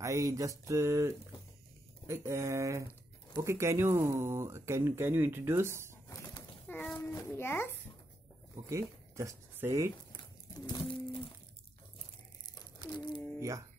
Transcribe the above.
I just okay, can you introduce? Yes. Okay, just say it. Yeah.